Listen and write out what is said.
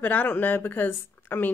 But I don't know because, I mean,